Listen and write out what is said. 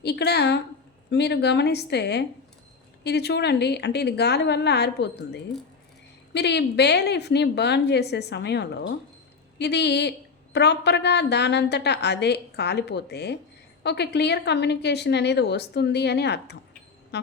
ఇక్కడ మీరు గమనిస్తే ఇది చూడండి, అంటే ఇది గాలి వల్ల ఆరిపోతుంది. మీరు ఈ బే లీఫ్ని బర్న్ చేసే సమయంలో ఇది ప్రాపర్గా దానంతట అదే కాలిపోతే ఒక క్లియర్ కమ్యూనికేషన్ అనేది వస్తుంది అని అర్థం.